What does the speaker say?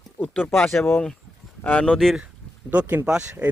উত্তর পাশ এবং নদীর দক্ষিণ পাশ। এই।